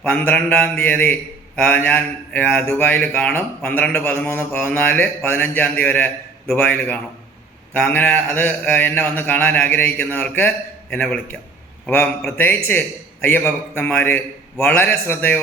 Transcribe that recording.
12-ാം തീയതി ഞാൻ ദുബായിൽ കാണും. 12, 13, 14, 15-ാം തീയതി വരെ ദുബായിൽ കാണും. അങ്ങനെ അത് എന്നെ വന്ന് കാണാൻ ആഗ്രഹിക്കുന്നവർക്ക് എന്നെ വിളിക്കാം. അപ്പം പ്രത്യേകിച്ച് അയ്യപ്പ ഭക്തന്മാർ വളരെ ശ്രദ്ധയോടെ.